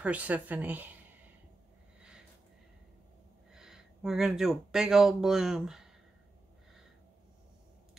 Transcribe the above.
Persephone. We're going to do a big old bloom.